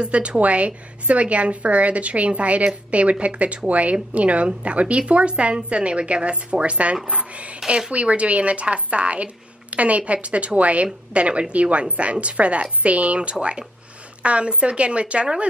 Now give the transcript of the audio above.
The toy. So again, for the train side, if they would pick the toy, you know, that would be 4 cents and they would give us 4 cents. If we were doing the test side and they picked the toy, then it would be 1 cent for that same toy. So again, with generalization,